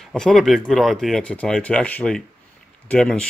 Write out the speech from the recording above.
I thought it'd be a good idea today to actually demonstrate.